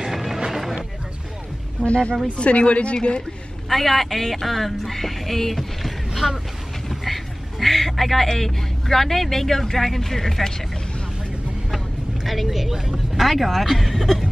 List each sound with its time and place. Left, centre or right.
0.0 s music: centre
1.9 s speech: left
3.6 s a woman's voice: centre
6.9 s a sound: centre
8.3 s speech: centre
12.4 s speech: centre
12.9 s speech: centre